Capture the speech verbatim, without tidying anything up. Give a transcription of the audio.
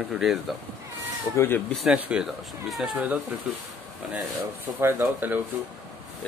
একটু রেস্ট দাও ওকে, ওই যে বিছনায় শুয়ে দাও, বিছনায় শুয়ে দাও, তাহলে একটু মানে সোফায় দাও, তাহলে একটু।